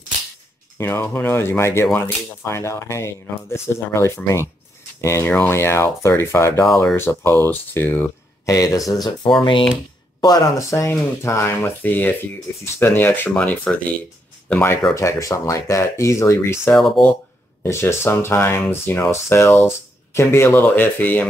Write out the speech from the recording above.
You know, who knows? You might get one of these and find out, hey, you know, this isn't really for me. And you're only out $35 opposed to, hey, this isn't for me. But on the same time, with the if you spend the extra money for the Microtech or something like that, easily resellable. It's just sometimes, you know, sales can be a little iffy. I